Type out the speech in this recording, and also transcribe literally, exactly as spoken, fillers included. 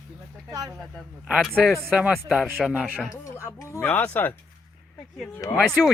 А це сама старша наша. Мясо? Масюсь!